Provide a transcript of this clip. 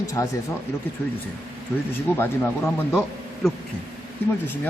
자세에서 이렇게 조여주세요. 조여주시고 마지막으로 한 번 더 이렇게 힘을 주시면.